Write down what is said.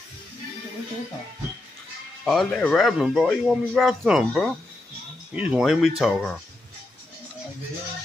All that rapping, bro. You want me to rap something, bro? You just want to hear me talk, huh?